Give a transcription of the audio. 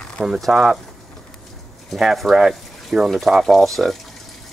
on the top and half rack here on the top also.